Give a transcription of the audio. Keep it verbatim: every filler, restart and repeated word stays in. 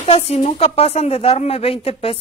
Y nunca pasan de darme veinte pesos.